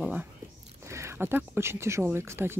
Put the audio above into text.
А так очень тяжелые, кстати.